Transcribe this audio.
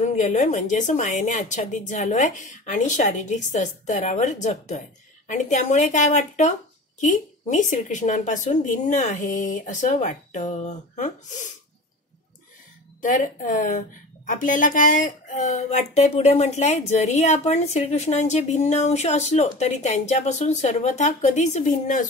गेलोय, म्हणजेच मायेने आच्छादित झालोय आणि शारीरिक स्तरावर जगतोय. आणि त्यामुळे काय वाटतं की मी श्रीकृष्णांपासून भिन्न आहे असं वाटतं. तर आपल्याला काय वाटतंय पुढे म्हटलंय, जरी आपण श्रीकृष्णांचे भिन्न अंश असलो तरी त्यांच्यापासून सर्वथा कधीच भिन्न.